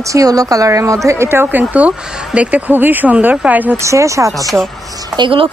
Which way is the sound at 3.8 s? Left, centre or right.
Right.